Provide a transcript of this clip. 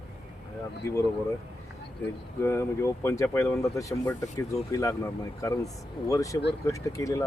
अगदी बरोबर आहे. एक म्हणजे ओपनच्या पैलवानला तर 100% झोपही लागणार नाही, कारण वर्षभर कष्ट केलेला.